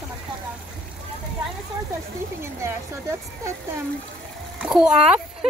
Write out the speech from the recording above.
The dinosaurs are sleeping in there, so let's let them cool off.